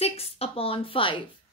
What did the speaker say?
6 upon 5.